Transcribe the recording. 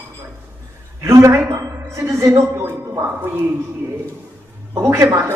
လူတိုင်းမှာ citizen လို့ပြောရင်သူ့မှာအခွင့်အရေးရှိတယ်။အခုခေတ်မှာ။